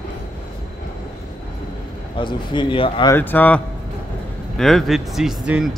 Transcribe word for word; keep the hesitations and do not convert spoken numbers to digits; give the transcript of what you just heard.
Also für ihr Alter, ne, witzig sind.